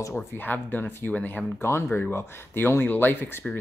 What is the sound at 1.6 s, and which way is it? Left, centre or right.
Speech, left.